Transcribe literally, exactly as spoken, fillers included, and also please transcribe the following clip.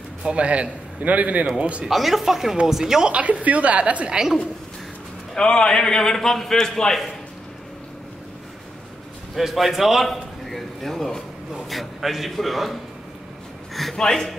Hold my hand. You're not even in a wall sit. I'm in a fucking wall sit. Yo, I can feel that. That's an angle. All right, here we go. We're gonna pump the first plate. First plate's on. Here we go. Down low. Hey, did you put it on? The plate?